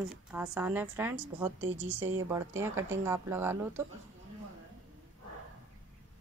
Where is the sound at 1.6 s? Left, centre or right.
Right.